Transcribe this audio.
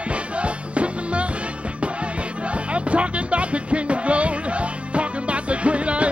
Send them up. I'm talking about the King of Glory. Talking about the great I